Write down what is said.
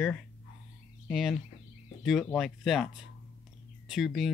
And do it like that. Two beans.